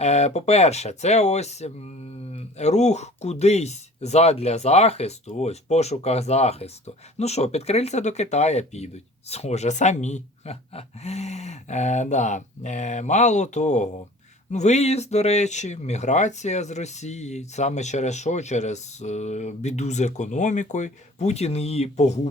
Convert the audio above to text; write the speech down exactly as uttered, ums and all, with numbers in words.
Е, по-перше, це ось м, рух кудись задля захисту, ось в пошуках захисту. Ну що, під крильця до Китая підуть. Схоже, самі. Е, да. Е, мало того. Ну, виїзд, до речі, міграція з Росії, саме через що? Через е, біду з економікою. Путін її погуб.